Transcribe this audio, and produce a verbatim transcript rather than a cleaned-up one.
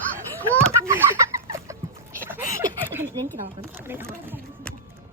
근데 렌티 나왔거든? 렌티.